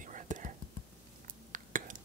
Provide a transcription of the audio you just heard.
Right there. Good.